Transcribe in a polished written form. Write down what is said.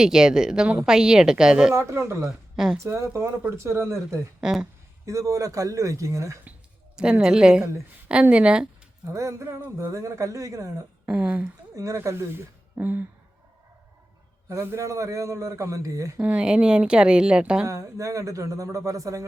ഇത് നമുക്ക് പയ്യെ എടുക്കാം ഇത്. നാട്ടിലുണ്ടല്ലോ ചേന തോനെ പിടിച്ചു വരാൻ നേരത്തെ ഇതുപോലെ കല്ല് വയ്ക്കും ഇങ്ങനെ. തന്നെയല്ലേ? കല്ല്. എന്തിനാ? അത് എന്തിനാണോ എന്തോ, അതിങ്ങനെ കല്ല് വയ്ക്കണതാണ്. ഇങ്ങനെ കല്ല് വയ്ക്കും. അതെന്തിനാണെന്ന് അറിയാന്നുള്ളവർ കമന്റ് ചെയ്യേ. ഇനി എനിക്കറിയില്ല കേട്ടോ. ഞാൻ കണ്ടിട്ടുണ്ട് നമ്മുടെ പല സ്ഥലങ്ങളിൽ.